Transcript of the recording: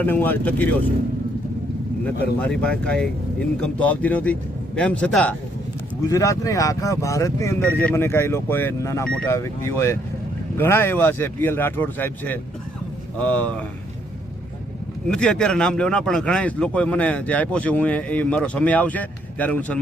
હું આજ ટકી રહ્યો છું, નકર મારી પાસે કાંઈ ઇન્કમ તો આવતી નહોતી. એમ છતાં ગુજરાતની, આખા ભારતની અંદર જે મને કાંઈ લોકોએ, નાના મોટા વ્યક્તિઓએ, ઘણા એવા છે, પીએલ રાઠોડ સાહેબ છે, નથી અત્યારે નામ લેવાના, પણ ઘણા લોકોએ મને જે આપ્યો છે, હું એ મારો સમય આવશે ત્યારે હું સન્માન.